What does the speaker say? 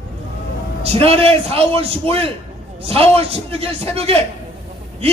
지난해 4월 15일, 4월 16일 새벽에 이